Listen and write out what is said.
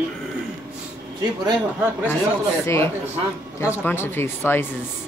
Sí, por eso. Ajá, por eso. As you can see, there's a bunch of these slices.